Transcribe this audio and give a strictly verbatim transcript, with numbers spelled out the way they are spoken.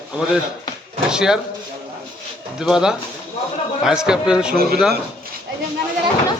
আমাদের cashier দিবাদা, vice captain শঙ্কুদা। এই যে ম্যানেজার আসলো।